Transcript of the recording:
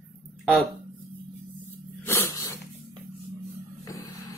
अब।